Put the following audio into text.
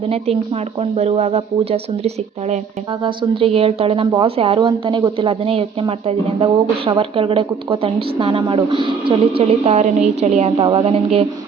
ಅದನ್ನೇ ಥಿಂಕ್ ಮಾಡ್ಕೊಂಡು ಬರುವಾಗ ಪೂಜಾ ಸುಂದ್ರಿ ಸಿಗ್ತಾಳೆ. ಆಗ ಸುಂದ್ರಿಗೆ ಹೇಳ್ತಾಳೆ, ನಮ್ಮ ಬಾಸ್ ಯಾರು ಅಂತಲೇ ಗೊತ್ತಿಲ್ಲ, ಅದನ್ನೇ ಯೋಚನೆ ಮಾಡ್ತಾ ಇದ್ದೀನಿ ಅಂದಾಗ, ಹೋಗು ಶವರ್ ಕೆಳಗಡೆ ಕುತ್ಕೋ, ತಣ್ಣ ಸ್ನಾನ ಮಾಡು, ಚಳಿ ಚಳಿ ತಾರೇನು ಈ ಚಳಿ ಅಂತ. ಆವಾಗ ನಿನಗೆ.